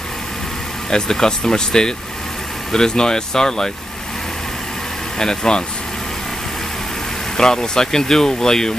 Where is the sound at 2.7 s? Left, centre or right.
Centre.